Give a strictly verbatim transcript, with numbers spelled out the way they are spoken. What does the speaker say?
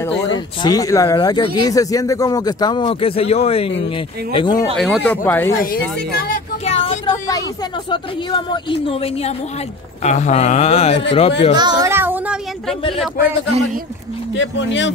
Sí, la verdad que aquí se siente como que estamos, qué sé yo, en, en, un, en otro país. Que a otros países nosotros íbamos y no veníamos al... Ajá, es propio. Ahora uno bien tranquilo puede salir. Que ponían